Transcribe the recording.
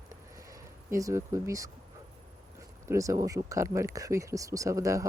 Niezwykły biskup, który założył Karmel Krwi Chrystusa w Dachau.